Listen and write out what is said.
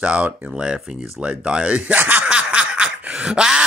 Out and laughing. He's led dying.